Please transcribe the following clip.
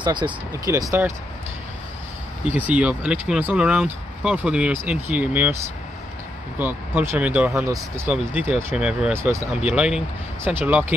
Access and keyless start. You can see you have electric mirrors all around, power folding mirrors and heated mirrors. You've got polished trim door handles, this lovely detailed trim everywhere, as well as the ambient lighting, central locking.